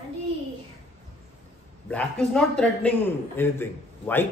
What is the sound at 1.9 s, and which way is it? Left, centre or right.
A man's voice, centre.